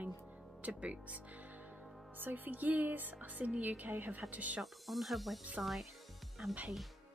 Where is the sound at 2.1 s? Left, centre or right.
Right.